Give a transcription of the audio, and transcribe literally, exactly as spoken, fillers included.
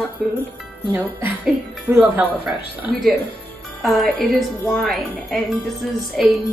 Not food. Nope. We love HelloFresh though. We do. Uh, it is wine, and this is a